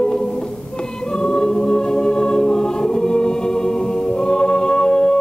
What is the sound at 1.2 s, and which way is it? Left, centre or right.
Choir, centre.